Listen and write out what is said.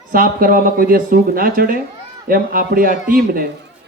સાફ કરવામાં કોઈ દિવસ સૂગ ના ચડે, એમ આપણી આ ટીમને.